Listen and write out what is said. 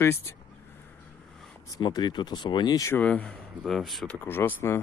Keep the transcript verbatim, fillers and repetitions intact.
Шесть. Смотреть тут особо нечего. Да, все так ужасно.